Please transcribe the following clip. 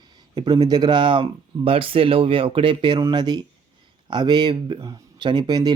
ఇప్పుడు మీ దగ్గర బర్డ్స్ లేవు, ఒకటే పేరు ఉన్నది, అవే చనిపోయింది.